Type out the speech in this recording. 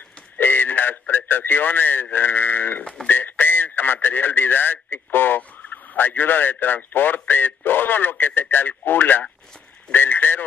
Las prestaciones, despensa, material didáctico, ayuda de transporte, todo lo que se calcula del 0.